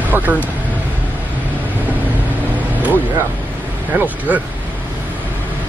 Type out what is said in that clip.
Our turn. Oh yeah, handle's good.